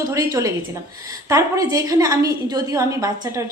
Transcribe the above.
ধরেই চলে গেছিলাম। তারপরে যেখানে আমি, যদিও আমি বাচ্চাটার